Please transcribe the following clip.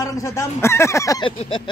Parang sa dam.